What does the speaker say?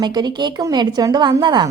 അമ്മയ്ക്കൊരു കേക്കും മേടിച്ചുകൊണ്ട് വന്നതാണ്.